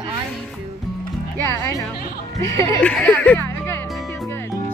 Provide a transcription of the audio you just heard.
On YouTube. Yeah, I know. Yeah, you're good. It feels good.